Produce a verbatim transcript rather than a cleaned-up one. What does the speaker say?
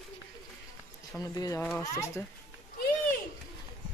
সামনের দিকে যাওয়া আস্তে আস্তে।